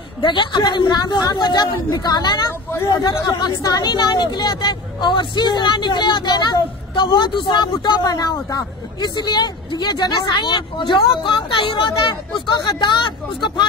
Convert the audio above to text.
देखिए, अगर इमरान खान को जब निकाला ना, अगर पाकिस्तानी ना निकले होते, ओवरसीज ना निकले होते ना, तो वो दूसरा भुट्टो बना होता। इसलिए ये जनस आई है, जो कौम का हीरो होता है उसको गद्दार, उसको।